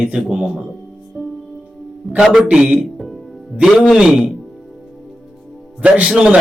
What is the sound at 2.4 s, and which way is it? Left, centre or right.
Speech, centre.